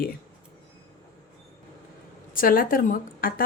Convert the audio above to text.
चला तर मग आता.